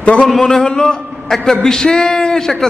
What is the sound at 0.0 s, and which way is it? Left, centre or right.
Speech, left.